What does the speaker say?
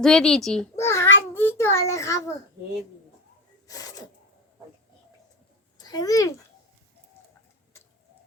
ধুয়ে দিয়েছি। হাত দিয়ে জলে খাবো। হেভি। হেভি।